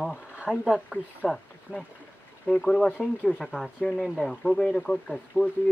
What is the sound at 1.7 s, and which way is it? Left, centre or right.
Speech, right.